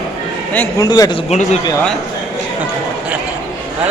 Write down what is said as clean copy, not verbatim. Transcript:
ఏం గుండు పెట్టు, గుండు చూపావా?